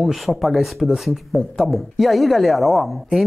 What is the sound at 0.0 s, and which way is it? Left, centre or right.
Speech, centre.